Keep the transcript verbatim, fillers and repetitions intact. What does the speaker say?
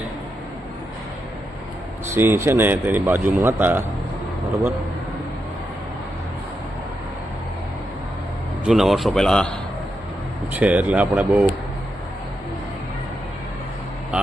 સિંહ છે ને તેની બાજુમાં હતા, બરોબર. જૂના વર્ષો પહેલાં છે, એટલે આપણે બહુ.